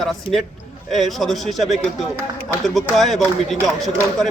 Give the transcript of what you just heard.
তারা সিনেট সদস্য হিসাবে কিন্তু অন্তর্ভুক্ত হয় এবং মিটিংয়ে অংশগ্রহণ করে।